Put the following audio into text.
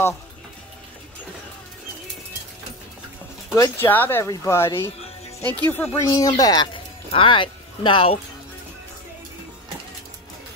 Good job, everybody. Thank you for bringing them back. All right. No.